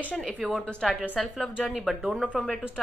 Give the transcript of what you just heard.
If you want to start your self-love journey but don't know from where to start,